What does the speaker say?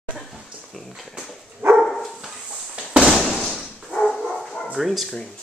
Okay. Green screen.